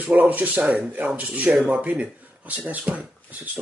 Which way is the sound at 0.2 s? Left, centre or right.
Right.